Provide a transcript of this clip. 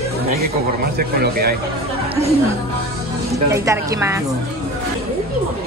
Hay que conformarse con lo que hay. いただきます。